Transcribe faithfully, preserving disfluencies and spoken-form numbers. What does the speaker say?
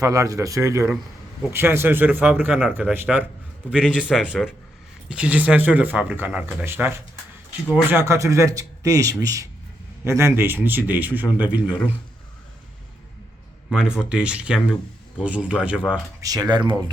Defalarca da söylüyorum. Oksijen sensörü fabrikanın arkadaşlar. Bu birinci sensör. İkinci sensör de fabrikanın arkadaşlar. Çünkü orijinal katalizör değişmiş. Neden değişmiş, niçin değişmiş onu da bilmiyorum. Manifold değişirken mi bozuldu acaba? Bir şeyler mi oldu?